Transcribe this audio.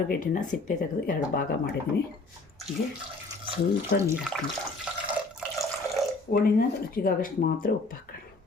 ಆಲೂಗೆಡ್ಡೆನ ಸಿಪ್ಪೆ ತೆಗೆದು ಎರಡು ಭಾಗ ಮಾಡಿದ್ದೀನಿ. ಹೀಗೆ ಸ್ವಲ್ಪ ನೀರು ಹಾಕೊಂಡು ಹೋಳಿನ ರುಚಿಗಾಗಷ್ಟು ಮಾತ್ರ ಉಪ್ಪು ಹಾಕೋಣ.